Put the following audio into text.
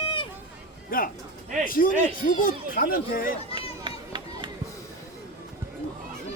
야, 지훈이 주고 가면 돼.